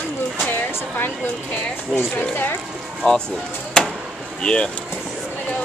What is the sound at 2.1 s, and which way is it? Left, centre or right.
Speech, left.